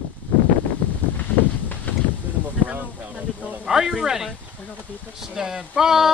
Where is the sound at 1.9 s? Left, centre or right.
Left.